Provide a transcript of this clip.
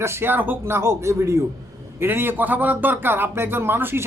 এটা শেয়ার হোক না হোক এই ভিডিও, এটা নিয়ে কথা বলার দরকার। আপনি একজন মানুষ হিসেবে।